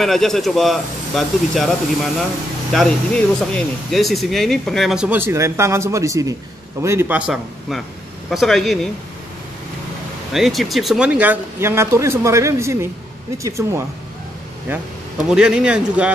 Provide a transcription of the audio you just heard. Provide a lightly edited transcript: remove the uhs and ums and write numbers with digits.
Aja saya coba bantu bicara tuh gimana cari. Ini rusaknya ini. Jadi sistemnya ini pengereman semua di sini, rem tangan semua di sini. Kemudian dipasang. Nah, pasang kayak gini. Nah, ini chip-chip semua nih nggak, yang ngaturnya semua remnya di sini. Ini chip semua. Ya. Kemudian ini yang juga.